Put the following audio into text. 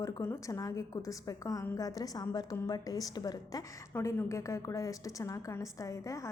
ಚೆನ್ನಾಗಿ ಕುದಿಸ್ಬೇಕು. ಹಾಗಾದರೆ ಸಾಂಬಾರು ತುಂಬ ಟೇಸ್ಟ್ ಬರುತ್ತೆ. ನೋಡಿ, ನುಗ್ಗೆಕಾಯಿ ಕೂಡ ಎಷ್ಟು ಚೆನ್ನಾಗಿ ಕಾಣಿಸ್ತಾ ಇದೆ.